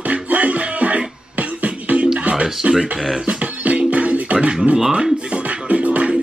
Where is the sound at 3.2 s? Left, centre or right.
Right.